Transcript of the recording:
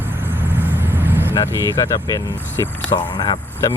นาทีก็จะเป็น 12 นะครับจะ